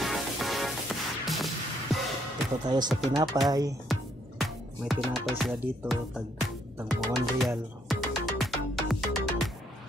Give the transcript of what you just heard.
Ito po tayo sa tinapay. May tinapay sila dito, tag 1 real.